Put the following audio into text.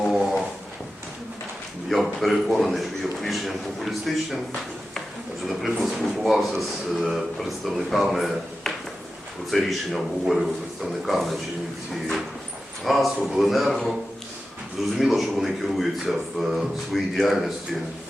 Я переконаний, що є рішенням популістичним. Адже, наприклад, спілкувався з представниками, про це рішення обговорював з представниками Чернівці Газ, Обленерго. Зрозуміло, що вони керуються в своїй діяльності.